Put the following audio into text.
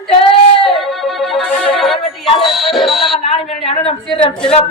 நானும் என்னுடைய அண்ணனும் சீரம் சிறப்பு.